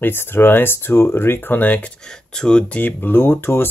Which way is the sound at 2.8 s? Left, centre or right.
Left.